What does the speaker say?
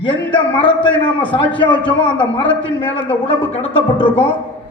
எந்த மரத்தை நாம சாட்சியா வச்சோமோ அந்த மரத்தின் மேல அந்த உடம்பு கடத்தப்பட்டிருக்கும்.